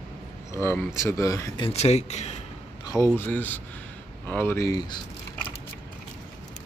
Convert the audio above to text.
To the intake, hoses, all of these.